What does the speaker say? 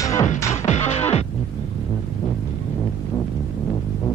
(no speech)